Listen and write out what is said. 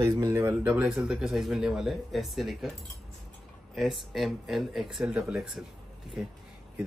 Size मिलने वाला, XXL तक का साइज मिलने वाला है, एस से लेकर S M L XL XXL, ठीक है। ये।